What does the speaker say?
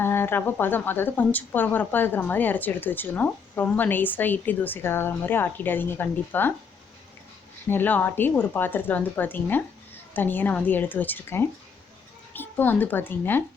ரவை பதம், அதாவது கொஞ்சம் பொரபொரப்பாக இருக்கிற மாதிரி அரைச்சி எடுத்து வச்சுக்கணும். ரொம்ப நைஸாக இட்லி தோசைக்கு ஆகிற மாதிரி ஆட்டிடாதீங்க. கண்டிப்பாக நல்லா ஆட்டி ஒரு பாத்திரத்தில் வந்து பார்த்திங்கன்னா தனியாக நான் வந்து எடுத்து வச்சுருக்கேன். இப்போ வந்து பார்த்திங்கன்னா.